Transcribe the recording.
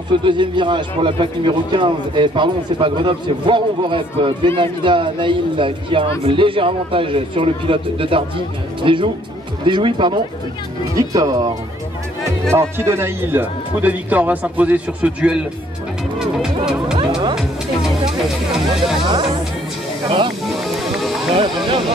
Ce deuxième virage pour la plaque numéro 15, et pardon, c'est pas Grenoble, c'est Voiron-Voreppe, Benhamida Naïl qui a un léger avantage sur le pilote de Dardy, Déjouy, pardon, Victor. Alors qui de Naïl ou de Victor va s'imposer sur ce duel?